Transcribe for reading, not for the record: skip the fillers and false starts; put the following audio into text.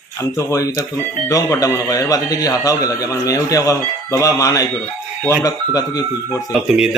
আমি তো কই এটা ডং করতাম মনে হয়, এর বাদে দেখি হাসাও গেল। আমার মেয়ে উঠে কয়, বাবা মা নাই করো, ও আমরা টুকাটুকি খুঁজ পড়ছে। তুমি।